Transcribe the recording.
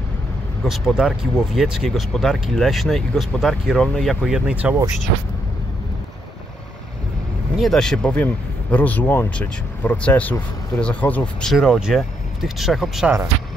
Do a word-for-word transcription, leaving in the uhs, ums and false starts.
Gospodarki łowieckiej, gospodarki leśnej i gospodarki rolnej jako jednej całości. Nie da się bowiem rozłączyć procesów, które zachodzą w przyrodzie, w tych trzech obszarach.